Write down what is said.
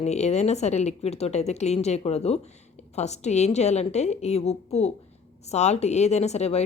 ఏదైనా సరే లిక్విడ్ తోటి అయితే క్లీన్ చేయకూడదు. ఫస్ట్ ఏం చేయాలంటే ఈ ఉప్పు, సాల్ట్ ఏదైనా సరే వైట్.